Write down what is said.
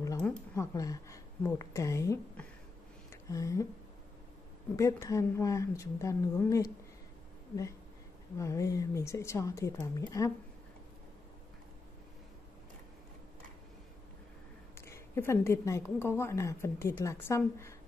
Nóng hoặc là một cái bếp than hoa mà chúng ta nướng lên. Đây, và bây giờ mình sẽ cho thịt vào mình áp. Cái phần thịt này cũng có gọi là phần thịt lạc xăm.